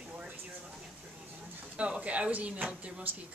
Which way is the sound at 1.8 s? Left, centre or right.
Right.